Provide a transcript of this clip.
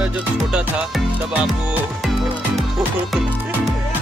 जब छोटा था तब आप वो।